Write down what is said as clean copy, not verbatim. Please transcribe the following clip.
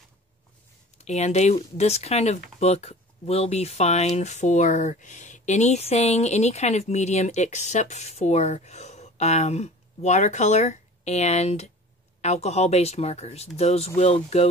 And this kind of book will be fine for anything, any kind of medium except for watercolor and alcohol-based markers. Those will go